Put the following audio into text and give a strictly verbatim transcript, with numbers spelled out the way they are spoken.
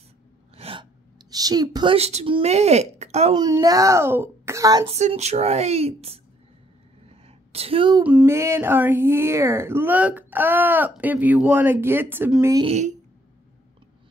She pushed Mick. Oh no. Concentrate. Two men are here. Look up if you want to get to me.